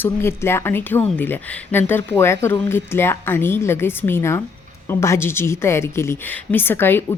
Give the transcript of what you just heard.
घेतल्या आणि ठेवून दिल्या. नंतर पोळ्या करून घेतल्या आणि लगेच मी ना भाजीचीही तयारी केली. मी सकाळी.